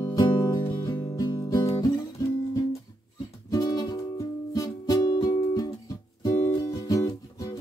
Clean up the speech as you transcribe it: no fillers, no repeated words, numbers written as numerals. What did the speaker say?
(no speech)